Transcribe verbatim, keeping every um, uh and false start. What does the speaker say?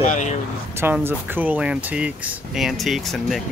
Tons of cool antiques, antiques and knickknacks.